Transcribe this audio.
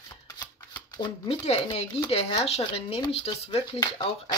Und mit der Energie der Herrscherin nehme ich das wirklich auch